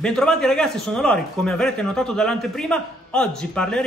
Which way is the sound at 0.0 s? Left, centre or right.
Centre.